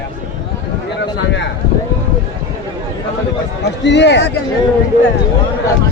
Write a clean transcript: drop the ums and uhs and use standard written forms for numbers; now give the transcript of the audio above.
First.